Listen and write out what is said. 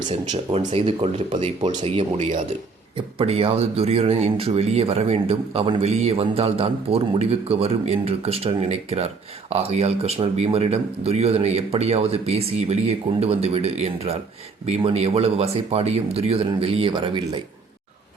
சென்று அவன் செய்து கொண்டிருப்பதைப் போல் செய்ய முடியாது. எப்படியாவது துரியோதனன் இன்று வெளியே வரவேண்டும். அவன் வெளியே வந்தால்தான் போர் முடிவுக்கு வரும் என்று கிருஷ்ணர் நினைக்கிறார். ஆகையால் கிருஷ்ணர் பீமரிடம், துரியோதனை எப்படியாவது பேசி வெளியே கொண்டு வந்து விடு என்றார். பீமன் எவ்வளவு வசைப்பாடியும் துரியோதனன் வெளியே வரவில்லை.